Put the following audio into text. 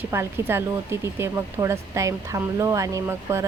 पालखी चालू होती तिथे मग थोडासा टाईम थांबलो आणि मग परत.